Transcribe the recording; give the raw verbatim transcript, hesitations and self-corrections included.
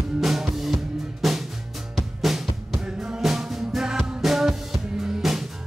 The morning when I'm walking down the street.